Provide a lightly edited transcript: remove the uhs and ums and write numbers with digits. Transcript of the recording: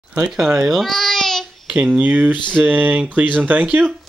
Hi, Kyle. Hi. Can you sing Please and Thank You?